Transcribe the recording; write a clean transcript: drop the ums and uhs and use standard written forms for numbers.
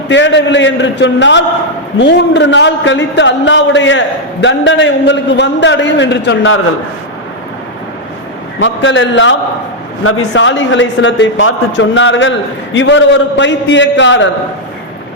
தேடவில்லை என்று சொன்னால் 3 நாள் கழித்து அல்லாஹ்வுடைய தண்டனை உங்களுக்கு வந்து அடையும் என்று சொன்னார்கள். மக்கள் எல்லாம் நபி சாலிஹ் அலைஹிஸ்ஸலாத்தை பார்த்து சொன்னார்கள், இவர் ஒரு பைத்தியக்காரர்.